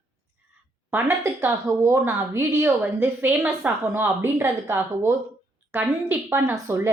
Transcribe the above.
பணத்துக்காகவோ நான் வீடியோ வந்து ஃபேமஸ் ஆகணும் அப்படின்றதுக்காகவோ கண்டிப்பாக நான் சொல்ல.